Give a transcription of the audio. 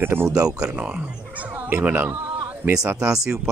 එකටම උදව් කරනවා. එහෙමනම් මේ සතා සිව්පා.